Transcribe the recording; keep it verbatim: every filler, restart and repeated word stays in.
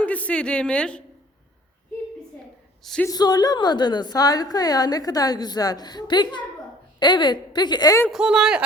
Hangisiydi Emir? Hiçbir şey. Hiç zorlanmadınız. Harika ya, ne kadar güzel. Peki, evet. Peki en kolay.